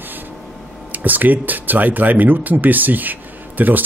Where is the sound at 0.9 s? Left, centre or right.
Right.